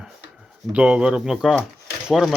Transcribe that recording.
До виробника форми.